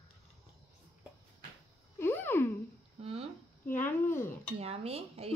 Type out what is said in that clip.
Mmm. Yummy. Yummy? Are you